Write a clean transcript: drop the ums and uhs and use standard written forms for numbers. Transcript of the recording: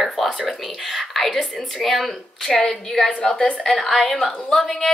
Flosser with me. I just Instagram chatted you guys about this and I am loving it.